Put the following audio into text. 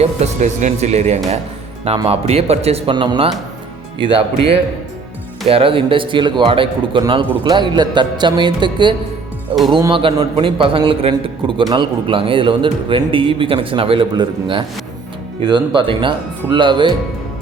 Plus residential ஏரியாங்க. நாம் அப்படியே purchase பண்ணோம்னா இது அப்படியே யாராவது இண்டஸ்ட்ரியலுக்கு வாடகை கொடுக்குறனாலும் கொடுக்கலாம், இல்லை தற்சமயத்துக்கு ரூமாக கன்வெர்ட் பண்ணி பசங்களுக்கு ரெண்ட்டுக்கு கொடுக்குறனாலும் கொடுக்கலாங்க. இதில் வந்து 2 EB connection available இருக்குங்க. இது வந்து பார்த்திங்கன்னா ஃபுல்லாகவே.